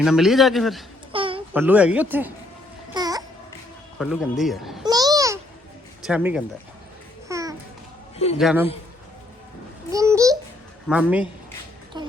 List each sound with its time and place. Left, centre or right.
0.0 s a man's voice: centre
1.1 s a sound: centre
1.6 s a man's voice: centre
2.9 s babbling: centre
3.9 s a man's voice: centre
4.8 s babbling: centre
6.0 s speech: centre
7.3 s babbling: centre
8.4 s a man's voice: centre
9.9 s babbling: centre
10.8 s a man's voice: centre
11.9 s a sound: centre